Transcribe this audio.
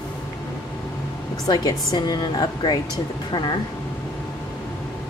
Looks like it's sending an upgrade to the printer.